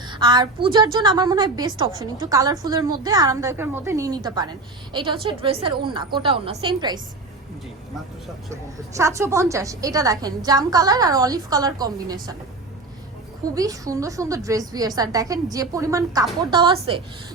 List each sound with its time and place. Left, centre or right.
0.1 s a woman's voice: centre
9.0 s a woman's voice: centre
13.6 s a woman's voice: centre